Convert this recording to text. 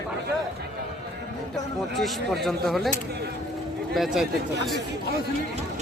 এটা 25 পর্যন্ত হলে বেচাইতে চাচ্ছে।